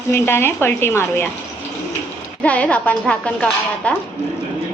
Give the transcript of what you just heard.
मिनिटाने पलटी मारूया. झालेत, आपण झाकण काढूया आता.